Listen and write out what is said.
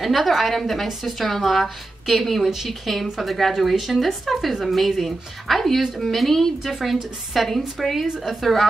Another item that my sister-in-law gave me when she came for the graduation. This stuff is amazing. I've used many different setting sprays throughout.